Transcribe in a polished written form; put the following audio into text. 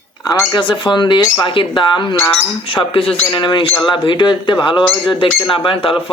আমার কাছে ফোন দিয়ে পাখির দাম, নাম সবকিছু জেনে নেবেন ইনশাল্লাহ। ভিডিওতে ভালোভাবে যদি দেখতে না পারেন তাহলে।